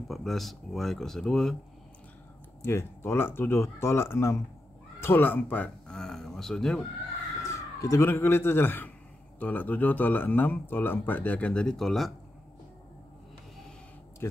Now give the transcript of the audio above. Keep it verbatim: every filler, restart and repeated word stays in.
Empat belas Y kuasa dua. Okey, tolak tujuh, tolak enam, tolak empat. Ha, maksudnya kita guna kalkulator je lah. Tolak tujuh, tolak enam, tolak empat, dia akan jadi tolak. Okey,